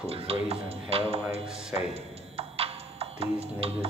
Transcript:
Was raising hell like Satan. These niggas.